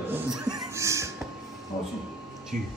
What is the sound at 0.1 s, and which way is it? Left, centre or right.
Music, centre.